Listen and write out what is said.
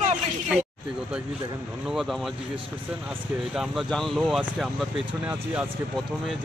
সত্যি কথা কি দেখেন, ধন্যবাদ আমার জিজ্ঞেস করছেন। আজকে এটা আমরা জানলো, আজকে আমরা পেছনে আছি, আজকে প্রথমে।